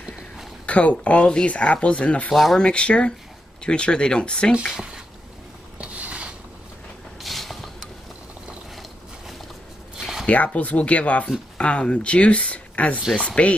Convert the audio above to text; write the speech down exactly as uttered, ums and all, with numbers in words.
Coat all these apples in the flour mixture to ensure they don't sink. The apples will give off um, juice as this bakes.